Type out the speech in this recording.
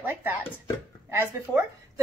Like that. As before, the